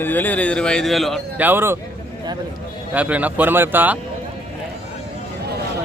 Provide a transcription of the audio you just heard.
8,000, 25,000. ఎవరు? యాభైనా? Phone number చెప్తావా?